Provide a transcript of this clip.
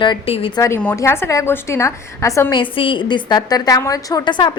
टीव्हीचा रिमोट, ह्या सगळ्या गोष्टी ना असं मेसी दिसतात. तर त्यामुळे छोटंसं आपलं.